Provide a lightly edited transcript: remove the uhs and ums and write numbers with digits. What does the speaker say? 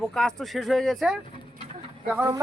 কাজ তো শেষ হয়ে গেছে, এখন আমরা।